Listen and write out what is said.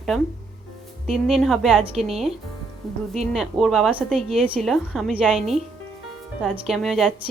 3 দিন হবে আজকে নিয়ে। দুদিন ওর বাবার সাথে গিয়েছিল, আমি যাইনি, তো আজকে আমিও যাচ্ছি।